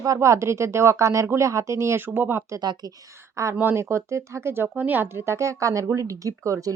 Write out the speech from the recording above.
পারবো। আদ্রিতের দেওয়া কানেরগুলি হাতে নিয়ে শুভ ভাবতে থাকে আর মনে করতে থাকে যখনই আদ্রিতাকে কানেরগুলি গিফট করেছিল।